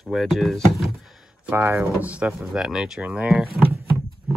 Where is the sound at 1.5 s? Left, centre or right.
Right.